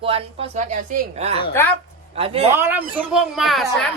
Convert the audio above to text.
กวนพ่อสวนแอลซิ่ง ครับ อันนี้ หมอลำสมพงษ์มาแสน